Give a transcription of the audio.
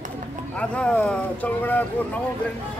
आज चौगडाको नवौँ।